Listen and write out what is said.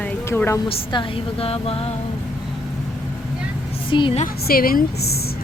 केवढा मस्त आहे बघा. वाव, सी ना सेवन.